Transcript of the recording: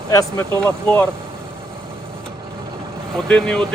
S-метолахлор 1,1.